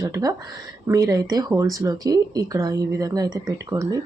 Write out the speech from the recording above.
మీరైతే హోల్స్లోకి ఇక్కడ ఈ విధంగా అయితే పెట్టుకోండి.